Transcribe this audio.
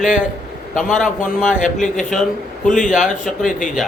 એટલે તમારા ફોનમાં એપ્લિકેશન ખુલી જાય, સક્રિય થઈ જાય.